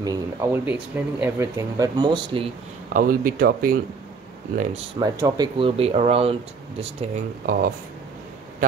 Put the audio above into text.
Mean. I will be explaining everything, but mostly I will be topping my topic will be around this thing of.